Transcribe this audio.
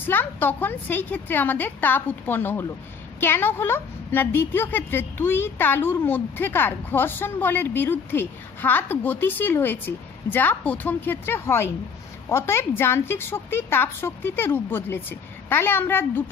তখন সেই ক্ষেত্রে আমাদের তাপ উৎপন্ন হলো। কেন হলো না, দ্বিতীয় ক্ষেত্রে দুই তালুর মধ্যেকার ঘর্ষণ বলের বিরুদ্ধে হাত গতিশীল হয়েছে, যা প্রথম ক্ষেত্রে হয়নি। অতএব যান্ত্রিক শক্তি তাপ শক্তিতে রূপ বদলেছে। তাহলে আমরা দুটো